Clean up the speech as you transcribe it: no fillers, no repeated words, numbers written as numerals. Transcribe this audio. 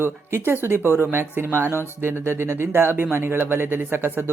ಕಿಚ್ಚ ಸುದೀಪ್ ಅವರು Max cinema announce ದಿನದ ದಿನದಿಂದ ಅಭಿಮಾನಿಗಳ ವಲಯದಲ್ಲಿ ಸಖತ್.